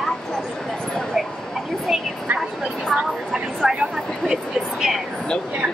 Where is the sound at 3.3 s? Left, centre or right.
Centre.